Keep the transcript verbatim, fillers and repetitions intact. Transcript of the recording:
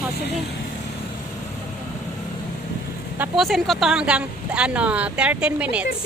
O, sige. Tapusin ko to hanggang ano, thirteen minutes.